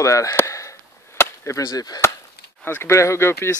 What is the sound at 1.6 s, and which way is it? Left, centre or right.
Speech, left.